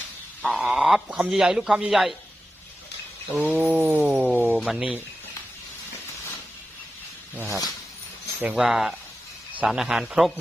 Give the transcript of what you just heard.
อ๋อคำใหญ่ๆลูกคำใหญ่ๆโอ้มันนี่ นะครับ เรียกว่า สารอาหารครบ